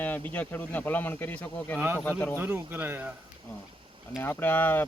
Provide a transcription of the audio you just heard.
બીજા ખેડૂતને ભલામણ કરી શકો કે નિફો ખાતર? જરૂર કરાય. હા. અને આપણે આ